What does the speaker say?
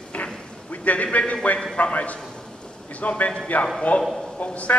We deliberately went to primary school. It's not meant to be our fault, but we said.